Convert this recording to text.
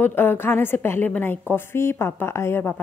खाने से पहले बनाई कॉफ़ी, पापा आए और पापा।